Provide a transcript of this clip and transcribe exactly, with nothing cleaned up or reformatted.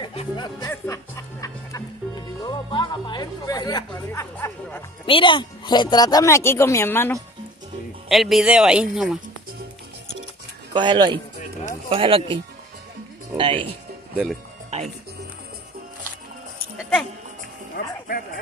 Si no lo paga, para adentro, para allá. Mira, retrátame aquí con mi hermano. El video ahí nomás. Cógelo ahí. Cógelo aquí. Okay. Ahí. Dele. Ahí. Vete.